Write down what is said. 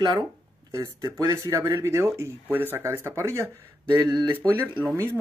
Claro, puedes ir a ver el video y puedes sacar esta parrilla. Del spoiler, lo mismo.